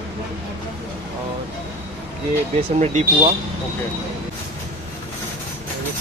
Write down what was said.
और ये बेसन में डीप हुआ। ओके।